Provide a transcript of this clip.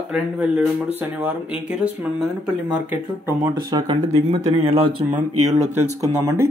2023 శనివారం. ఇంకేరోజు మన మదనపల్లి మార్కెట్లో టొమాటో స్టాక్ అంటే దిగుమతిని ఎలా వచ్చింది మనం ఈ ఊళ్ళో తెలుసుకుందామండి.